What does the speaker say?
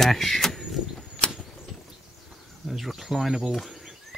Dash. Those reclinable.